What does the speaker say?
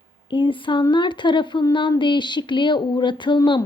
İnsanlar tarafından değişikliğe uğratılmamış.